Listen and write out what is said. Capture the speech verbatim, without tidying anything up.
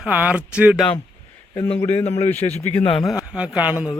Arch dam എന്നും കൂടി നമ്മൾ വിശേഷിപ്പിക്കുന്നതാണ് ആ കാണുന്നത്.